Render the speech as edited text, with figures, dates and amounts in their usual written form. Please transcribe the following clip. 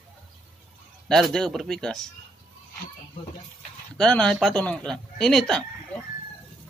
Dari dia berpikas. Kana na pato nang kana. Ini ta.